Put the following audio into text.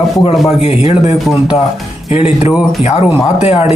ತಪ್ಪುಗಳ ಬಗ್ಗೆ ಹೇಳಬೇಕು ಅಂತ ಹೇಳಿದ್ರು. ಯಾರೂ ಮಾತೇ ಆಡಿ.